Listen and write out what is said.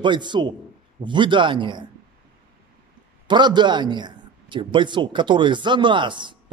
Бойцов, выдание, продание этих бойцов, которые за нас.